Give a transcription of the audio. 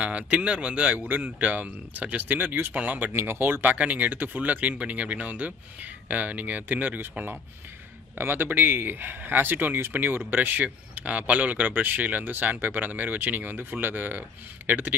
Thinner வந்து I wouldn't suggest. Thinner use பண்ணலாம், but நீங்கள் ஹோல் பேக்காக நீங்கள் எடுத்து ஃபுல்லாக க்ளீன் பண்ணீங்க அப்படின்னா வந்து நீங்கள் தின்னர் யூஸ் பண்ணலாம். மற்றபடி ஆசிட்டோன் யூஸ் பண்ணி ஒரு ப்ரஷ்ஷு, பல்லு விளக்குற ப்ரஷ்ஷு இல்லை வந்து சாண்ட் பேப்பர் அந்த மாதிரி வச்சு நீங்கள் வந்து ஃபுல்லாக அதை எடுத்துகிட்டு.